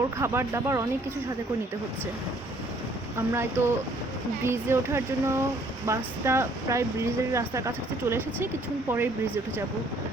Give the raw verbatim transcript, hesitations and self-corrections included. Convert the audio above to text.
ওর খাবার দাবার অনেক কিছু সাথে করে নিতে হচ্ছে। আমরা তো ব্রিজে ওঠার জন্য বাসটা প্রায় ব্রিজের রাস্তার কাছাকাছি চলে এসেছে, কিছুক্ষণ পরেই ব্রিজে উঠে যাব।